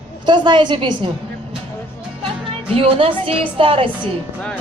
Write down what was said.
Хто знає цю пісню? В юності і в старості.